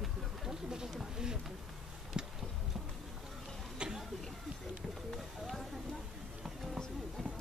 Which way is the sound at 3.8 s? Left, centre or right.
Right.